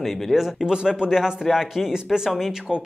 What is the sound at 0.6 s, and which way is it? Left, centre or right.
Speech, right.